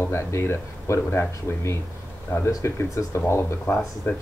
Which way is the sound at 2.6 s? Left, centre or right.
Left.